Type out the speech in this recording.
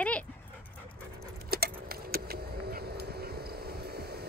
Get it?